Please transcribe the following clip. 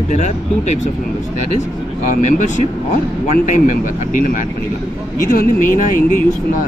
There are two types of members, that is membership or one time member அப்படின்னு நம்ம add பண்ணிக்கலாம். இது வந்து மெயினாக எங்கே யூஸ்ஃபுல்லாக